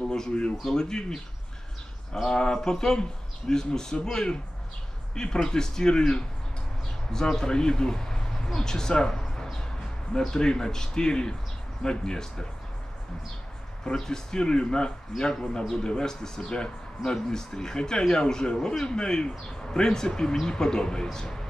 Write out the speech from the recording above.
Положу її в холодильник, а потім візьму з собою і протестую. Завтра їду, ну, часа на 3, на 4 на Днестр. Протестую, як вона буде вести себе на Дністрі. Хоча я вже ловив нею, в принципі, мені подобається.